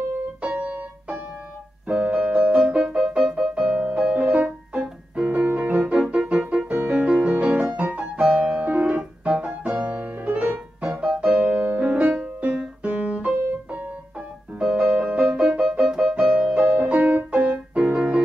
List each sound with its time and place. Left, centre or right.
0.4 s music: right
1.9 s keyboard: centre
6.0 s music: centre
8.4 s piano: centre
10.8 s music: right
15.7 s keyboard: centre